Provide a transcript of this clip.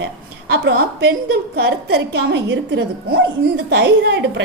அப்புறம் பெண்கள் கருத்தரிக்காமல் இருக்கிறதுக்கும் இந்த தைராய்டு.